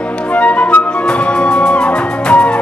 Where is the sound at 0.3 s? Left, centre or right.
Left.